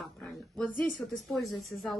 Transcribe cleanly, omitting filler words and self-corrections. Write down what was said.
Правильно. Вот здесь вот используется.